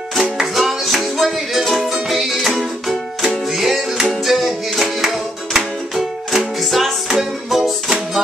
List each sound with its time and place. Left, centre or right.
0.4 s music: centre